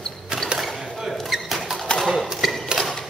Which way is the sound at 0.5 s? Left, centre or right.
Centre.